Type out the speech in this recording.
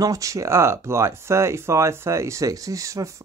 Notch it up like 35, 36. This is